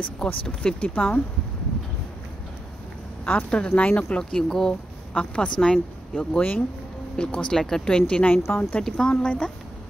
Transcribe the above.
Cost £50. After 9 o'clock you go, half past 9 you're going, will cost like a £29, £30 like that.